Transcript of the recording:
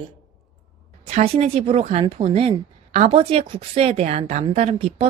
자신의 집으로 간 포는 아버지의 국수에 대한 남다른 비법.